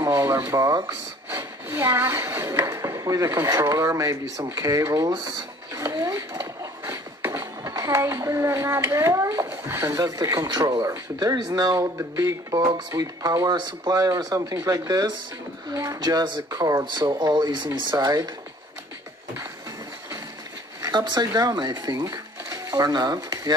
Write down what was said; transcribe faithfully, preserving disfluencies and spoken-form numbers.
Smaller box. Yeah. With a controller, maybe some cables. Yeah. Cable another. And that's the controller. So there is now the big box with power supply or something like this. Yeah. Just a cord, so all is inside. Upside down, I think. Or not. Yeah.